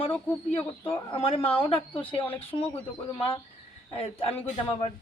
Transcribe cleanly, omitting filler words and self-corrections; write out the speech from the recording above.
আমারও খুব ইয়ে করতো, আমার মাও ডাকতো, সে অনেক সময় কইতো, কইতো মা, আমি কইতাম আবার।